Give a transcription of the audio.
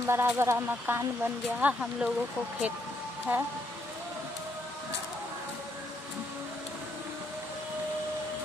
बड़ा बड़ा मकान बन गया है। हम लोगों को खेत है।